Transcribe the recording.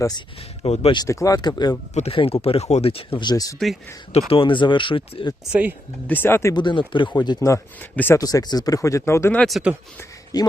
От бачите, кладка потихеньку переходить вже сюди. Тобто вони завершують цей 10-й будинок, переходять на 10-ту секцію, переходять на 11-ту. І